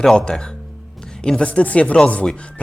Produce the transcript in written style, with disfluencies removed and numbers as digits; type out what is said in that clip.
Kreotech. Inwestycje w rozwój.